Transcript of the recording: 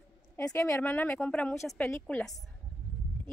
Es que mi hermana me compra muchas películas.